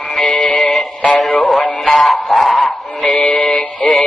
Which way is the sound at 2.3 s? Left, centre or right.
Centre.